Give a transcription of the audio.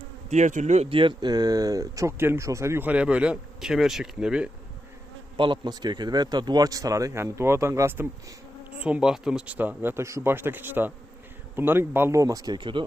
Diğer türlü çok gelmiş olsaydı yukarıya böyle kemer şeklinde bir bal atması gerekiyordu. Veyahut da duvar çıtaları, yani duvardan kastım son baktığımız çıta veyahut da şu baştaki çıta, bunların ballı olması gerekiyordu.